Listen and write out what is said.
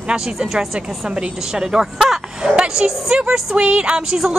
Now she's interested because somebody just shut a door. But she's super sweet. She's a little